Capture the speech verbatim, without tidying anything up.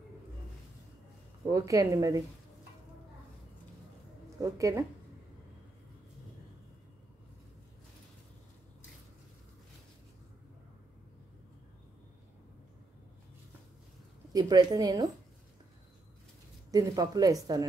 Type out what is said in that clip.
Okay అండి, మరి ఓకేనా. ఇప్పుడైతే నేను దీన్ని పప్పులో వేస్తాను.